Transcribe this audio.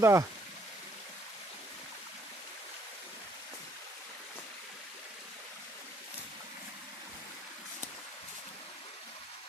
Da.